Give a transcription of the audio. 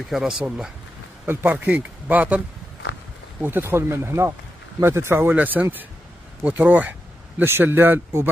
يا رسول الله. ال parking باطل، وتدخل من هنا ما تدفع ولا سنت وتروح للشلال.